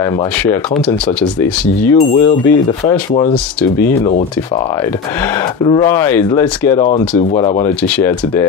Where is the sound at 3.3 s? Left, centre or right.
Centre.